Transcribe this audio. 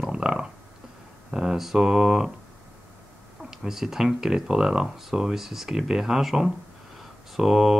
Der da. Så hvis vi tenker litt på det da, så hvis vi skriver B her sånn, så